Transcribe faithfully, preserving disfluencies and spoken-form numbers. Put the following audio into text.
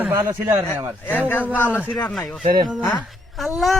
ভালো ছিল আর নাই আমার। ভালো সিরিয়ার নাই। হ্যাঁ। আল্লাহ।